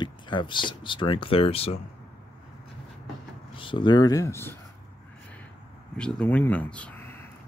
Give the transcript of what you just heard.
to have strength there. So there it is. Here's the wing mounts.